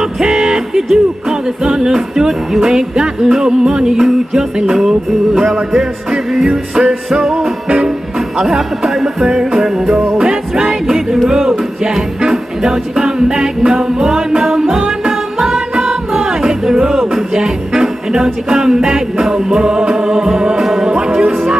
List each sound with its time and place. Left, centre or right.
0.0 s music: centre
5.3 s music: centre; by 21.3 s right